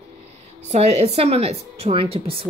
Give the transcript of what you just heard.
So it's someone that's trying to persuade.